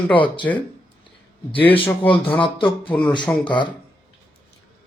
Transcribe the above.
হচ্ছে যে সকল ধনাত্মক পূর্ণ সংখ্যার।